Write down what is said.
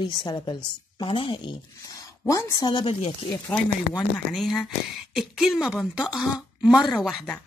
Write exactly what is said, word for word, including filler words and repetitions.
Syllables معناها إيه؟ One syllable يا يا primary one معناها الكلمة بنطقها مرة واحدة.